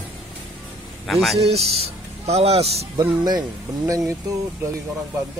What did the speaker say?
This is talas beneng. Beneng itu dari orang Banten.